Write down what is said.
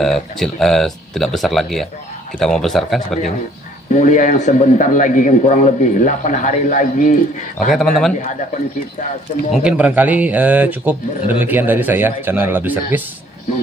Kecil, tidak besar lagi ya. Kita mau besarkan seperti ini. Mulia yang sebentar lagi kan kurang lebih 8 hari lagi. Oke teman-teman, di hadapan kita. Mungkin barangkali cukup demikian dari saya channel Labi Service.